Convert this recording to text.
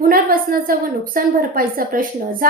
पुनर्वसनाचा व नुकसान भरपाईचा प्रश्न.